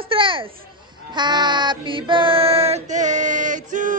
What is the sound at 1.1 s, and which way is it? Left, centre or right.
Child singing, centre.